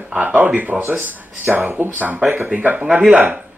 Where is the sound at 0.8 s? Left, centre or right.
Right.